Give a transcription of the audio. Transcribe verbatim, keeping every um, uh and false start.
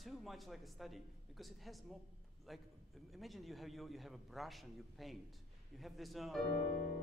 Too much like a study because it has more like imagine you have you, you have a brush and you paint. You have this uh,